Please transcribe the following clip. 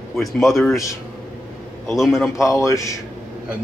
With Mother's aluminum polish and